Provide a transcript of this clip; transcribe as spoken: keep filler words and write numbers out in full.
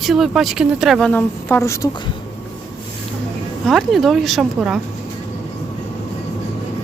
Цілої пачки не треба, нам пару штук. Гарні довгі шампура.